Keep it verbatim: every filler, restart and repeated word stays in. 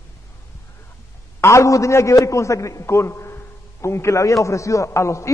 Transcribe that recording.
Algo que tenía que ver con, con, con que le habían ofrecido a los